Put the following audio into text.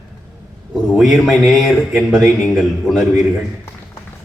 ஒரு உயிர்மை நேயர் என்பதை நீங்கள் உணர்வீர்கள்.